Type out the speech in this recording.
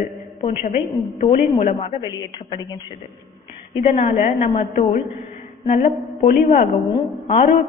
போன்றவை தோலின் மூலமாக வெளியேற்றப்படுகின்றது. இதனால் நம்ம தோல் நல்ல பொலிவாகவும்.